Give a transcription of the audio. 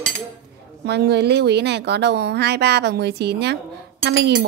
Mọi người lưu ý này, có đầu 23 và 19 nhá. 50.000.